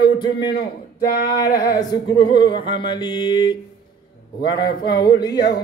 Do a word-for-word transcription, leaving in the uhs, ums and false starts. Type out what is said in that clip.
منه تعالى سكره حملي ورفعه اليوم.